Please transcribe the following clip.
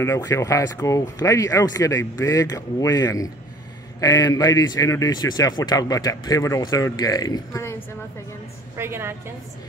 At Oak Hill High School. Lady Oaks get a big win. And ladies, introduce yourself. We'll talk about that pivotal third game. My name's Emma Figgins. Reagan Atkins.